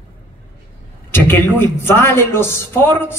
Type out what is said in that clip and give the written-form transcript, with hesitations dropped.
Cioè che lui vale lo sforzo.